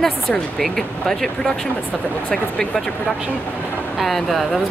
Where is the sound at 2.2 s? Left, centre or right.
Left.